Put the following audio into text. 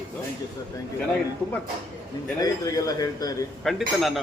Thank you sir, thank you. ಚೆನ್ನಾಗಿದೆ ತುಂಬ. ನಿಮ್ಮ ಸ್ನೇಹಿತರಿಗೆಲ್ಲ ಹೇಳ್ತಾ ಇರಿ. ಖಂಡಿತ ನಾನು.